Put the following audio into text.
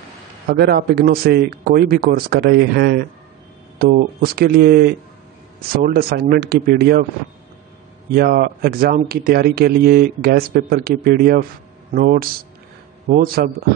अगर आप इग्नू से कोई भी कोर्स कर रहे हैं तो उसके लिए सोल्ड असाइनमेंट की पीडीएफ या एग्ज़ाम की तैयारी के लिए गैस पेपर की पीडीएफ, नोट्स, वो सब।